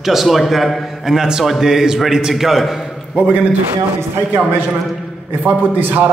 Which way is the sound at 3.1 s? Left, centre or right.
Right.